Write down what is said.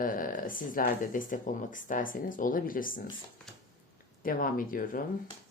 Sizler de destek olmak isterseniz olabilirsiniz. Devam ediyorum.